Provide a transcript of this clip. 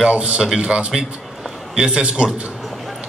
Vreau să vi-l transmit este scurt.